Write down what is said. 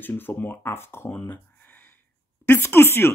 Tuned for more AFCON discussion.